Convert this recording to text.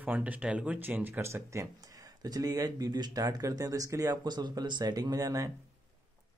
Font style को change कर सकते हैं। तो चलिए guys video start करते हैं। तो इसके लिए आपको सबसे पहले सेटिंग में जाना है।